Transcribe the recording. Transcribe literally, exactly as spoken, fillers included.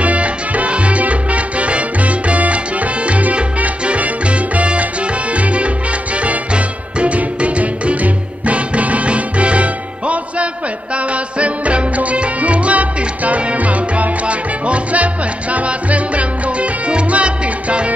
Josefa estaba sembrando su matita de mafalfa. Josefa estaba sembrando su matita de